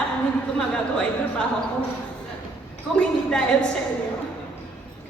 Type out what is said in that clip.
Kung hindi ko magagawa yung trabaho ko kung hindi dahil sa inyo.